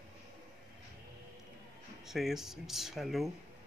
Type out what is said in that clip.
Says it's hello.